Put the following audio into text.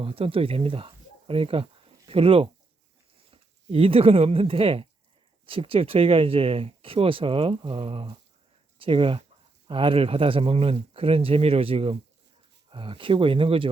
똔똔이 됩니다. 그러니까 별로 이득은 없는데 직접 저희가 이제 키워서 제가 알을 받아서 먹는 그런 재미로 지금 키우고 있는 거죠.